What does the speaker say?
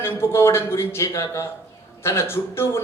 నింపుకోవడం గురించే కాక తన చుట్టూ ఉన్న